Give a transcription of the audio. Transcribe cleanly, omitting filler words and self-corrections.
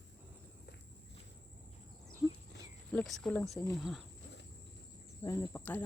Flex ko lang sa inyo ha. Wala napakala.